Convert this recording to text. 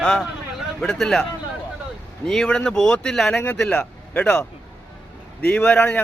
ആ വിടത്തില്ല. നീ ഇവിടെ നിന്ന് പോകത്തില്ല, അനങ്ങത്തില്ല കേട്ടോ. ദ്വീപുകാരാണ്.